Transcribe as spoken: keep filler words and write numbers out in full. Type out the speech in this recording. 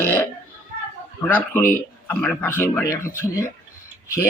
হঠাৎ করে আমার পাশের বাড়ির একটা ছেলে, সে।